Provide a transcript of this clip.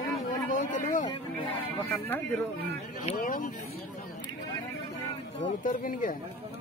ᱚᱞ ᱵᱟᱵᱚᱱ ᱪᱟᱹᱞᱩᱣᱟ᱾ ᱵᱟᱠᱷᱟᱱ ᱱᱟᱦᱟᱜ ᱡᱤᱨᱳ᱾ ᱦᱳᱭ᱾ ᱚᱞ ᱩᱛᱟᱹᱨ ᱵᱤᱱ ᱜᱮ᱾